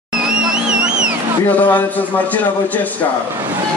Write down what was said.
Pilotowany przez Marcina Wojcieszka.